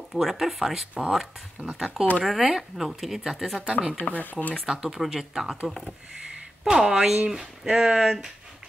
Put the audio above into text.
Oppure per fare sport, andate a correre, lo utilizzate esattamente per come è stato progettato. Poi.